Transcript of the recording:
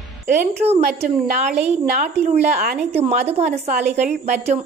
இன்று மற்றும் நாளை நாட்டில் உள்ள அனைத்து மதுபான சாலைகள் மற்றும்